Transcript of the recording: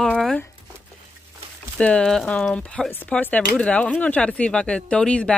Are the parts that rooted out. I'm gonna try to see if I could throw these back.